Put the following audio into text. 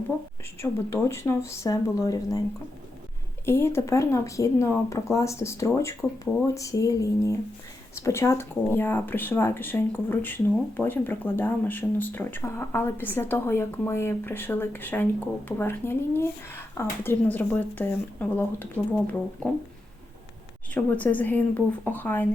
Щоб точно все було рівненько. І тепер необхідно прокласти строчку по цій лінії. Спочатку я пришиваю кишеньку вручну, потім прокладаю машинну строчку. Але після того, як ми пришили кишеньку по верхній лінії, потрібно зробити вологу теплову обробку, щоб цей згин був охайний.